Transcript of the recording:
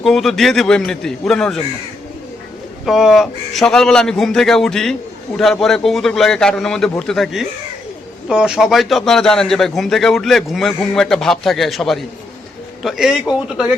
কবুতর দিয়ে দিব এমনিতেই উড়ানোর জন্য। তো সকালবেলা আমি ঘুম থেকে উঠি, উঠার পরে কবুতরগুলোকে কার্টুনের মধ্যে ভরতে থাকি। তো সবাই তো আপনারা জানেন যে ভাই ঘুম থেকে উঠলে ঘুমে ঘুম একটা ভাব থাকে সবারই। তো এই কবুতরটাকে